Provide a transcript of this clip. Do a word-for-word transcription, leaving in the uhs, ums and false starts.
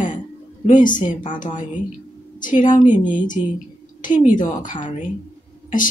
လွင့်စင်ပါသွား၍ ခြေထောက်နှင့်မြေကြီးထိမိသောအခါတွင် အ